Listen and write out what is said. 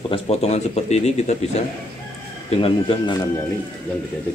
Bekas potongan seperti ini kita bisa dengan mudah menanamnya. Ini yang gede aja.